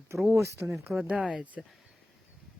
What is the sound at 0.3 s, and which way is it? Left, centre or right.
Speech, right.